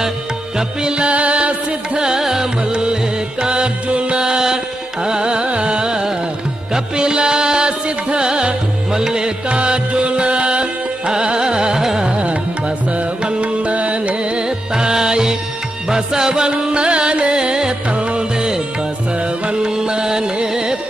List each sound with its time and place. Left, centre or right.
0.6 s music: right
2.0 s music: centre
5.0 s carnatic music: right
6.7 s music: right
11.8 s carnatic music: centre
12.2 s music: right
14.8 s music: centre